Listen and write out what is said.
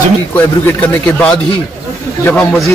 को एब्रोगेट करने के बाद ही जब हम वज़ीर।